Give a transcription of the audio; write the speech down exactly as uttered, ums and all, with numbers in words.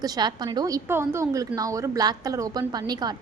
Share பண்ணிவிடுவோம். இப்போ வந்து உங்களுக்கு நான் ஒரு Black colour open பண்ணி காட்டுறேன்.